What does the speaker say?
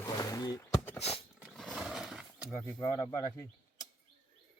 မံ ဂီၤက့ၤပှၤဝဲဒၣ်ဘၣ်တၢ်ချံ.